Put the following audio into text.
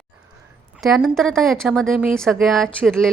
त्यानंतर आता याच्यामध्ये मी सगळ्या चिरलेल्या.